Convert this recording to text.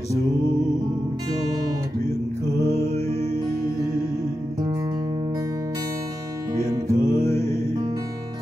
Dù cho biển khơi, biển khơi.